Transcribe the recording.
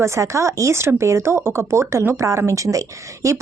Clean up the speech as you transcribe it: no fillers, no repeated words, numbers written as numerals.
శాఖ ఈ శ్రమ్ పేరుతో ఒక పోర్టల్ను ప్రారంభించింది. ఈ